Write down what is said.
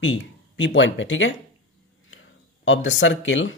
P point पे, ठीक है, of the circle.